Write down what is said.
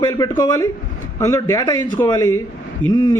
పెట్టుకోవాలి, అందులో డేటా ఎంచుకోవాలి. ఇన్ని.